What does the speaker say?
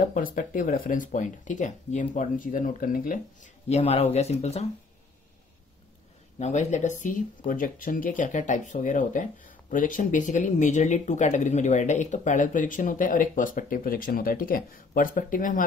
Perspective reference point, ठीक है। ये इंपॉर्टेंट चीज है नोट करने के लिए। ये हमारा हो गया सिंपल सा। Now guys let us see projection के क्या क्या टाइप्स वगैरह होते हैं। Projection basically majorly two categories में डिवाइड है, एक तो पैरेलल प्रोजेक्शन होता है और एक पर्सपेक्टिव प्रोजेक्शन होता है, ठीक है। पर्सपेक्टिव में हमारा